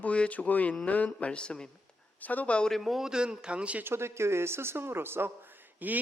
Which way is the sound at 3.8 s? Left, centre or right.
Right.